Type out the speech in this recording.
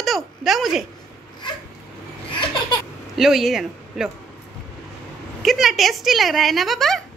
दो दो मुझे, लो ये जानो, लो। कितना टेस्टी लग रहा है ना बाबा।